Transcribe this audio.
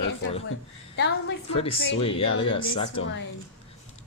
That one looks pretty sweet. Yeah, look at that Sactum.